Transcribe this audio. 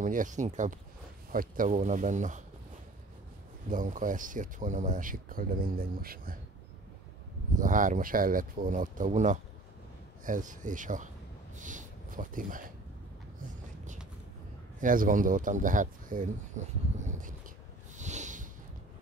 Hogy ezt inkább hagyta volna benne a Danka, ezt jött volna másikkal, de mindegy most már. Ez a hármas el lett volna ott a Una, ez és a Fatima. Mindegy. Én ezt gondoltam, de hát mindegy.